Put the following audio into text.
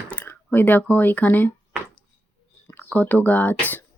ওই দেখো এইখানে কত গাছ।